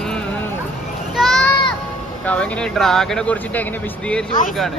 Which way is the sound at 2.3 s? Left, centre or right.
Centre.